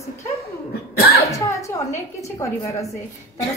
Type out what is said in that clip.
ଶିକ୍ଷା ଇଚ୍ଛା ଅଛି ଅନେକ କିଛି କରିବାର ସେ ତାର।